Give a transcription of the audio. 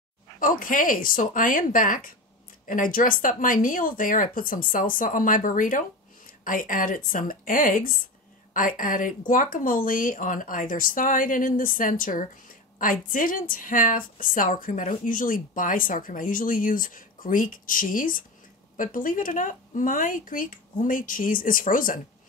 Okay, so I am back and I dressed up my meal there. I put some salsa on my burrito. I added some eggs. I added guacamole on either side and in the center. I didn't have sour cream. I don't usually buy sour cream. I usually use Greek cheese. But believe it or not, my Greek homemade cheese is frozen.